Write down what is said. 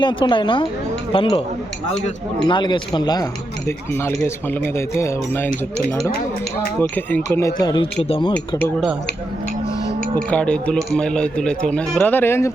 ఎంత ఉన్నాయినా పండ్లు? నాలుగేసి పండ్లా? అది నాలుగేసి పండ్ల మీద అయితే ఉన్నాయని చెప్తున్నాడు. ఓకే, ఇంకొన్ని అయితే అడిగి చూద్దాము. ఇక్కడ కూడా ఒక కాడ ఎద్దులు, మైల ఎద్దులు అయితే ఉన్నాయి. బ్రదర్, ఏం?